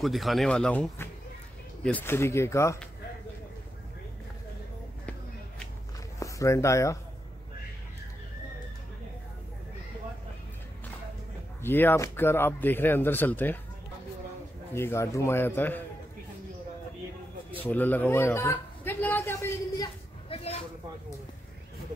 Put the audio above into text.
को दिखाने वाला हूँ। इस तरीके का फ्रंट आया, ये आप देख रहे हैं, अंदर चलते हैं। ये गार्ड रूम आ जाता है, सोलर लगा हुआ है यहाँ पे।